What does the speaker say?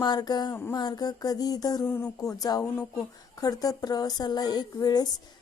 मार्ग कधीही धरू नको, जाऊ नको. खडतर प्रवासाला एक वेळेस.